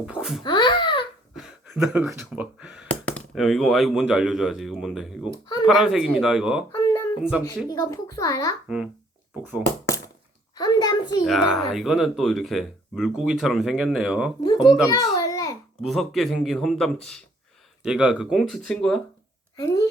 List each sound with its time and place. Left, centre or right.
0.0 s speech: centre
0.4 s babbling: centre
1.4 s speech: centre
6.7 s a sound: centre
7.2 s speech: centre
7.7 s a child's voice: centre
8.6 s speech: centre
10.5 s a sound: centre
11.3 s speech: centre
14.9 s a sound: centre
15.9 s a child's voice: centre